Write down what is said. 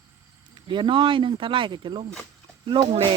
เดี๋ยวน้อยหนึงทลายก็จะลง ลงแล